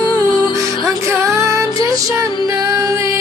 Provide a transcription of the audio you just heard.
Unconditionally.